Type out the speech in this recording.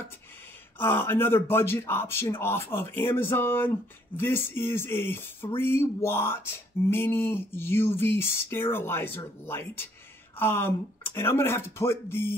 Another budget option off of Amazon. This is a 3-watt mini UV sterilizer light. And I'm gonna have to put the